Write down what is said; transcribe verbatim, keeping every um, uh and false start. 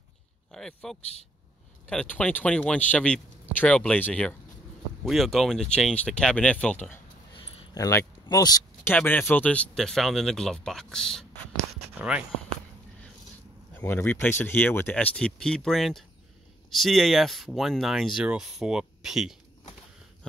All right, folks, got a twenty twenty-one Chevy Trailblazer here. We are going to change the cabin air filter. And like most cabin air filters, they're found in the glove box. All right. I'm gonna replace it here with the S T P brand C A F one nine zero four P.